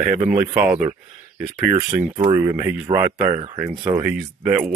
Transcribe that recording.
Heavenly Father is piercing through, and he's right there. And so he's that.